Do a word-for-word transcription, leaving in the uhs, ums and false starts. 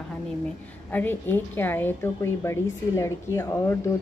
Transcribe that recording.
कहानी में। अरे ये क्या है, तो कोई बड़ी सी लड़की और दो।